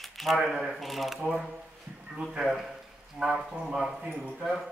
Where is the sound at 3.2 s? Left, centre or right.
Centre.